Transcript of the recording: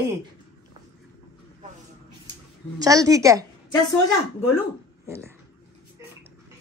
चल ठीक है, चल सो जा गोलू। ये ले।